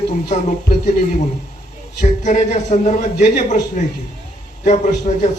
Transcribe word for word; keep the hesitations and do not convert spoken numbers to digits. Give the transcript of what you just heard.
तुमचा लोकप्रतिनिधी म्हणून शेतकऱ्याच्या संदर्भात जे जे प्रश्न येतील त्या प्रश्नाच्या.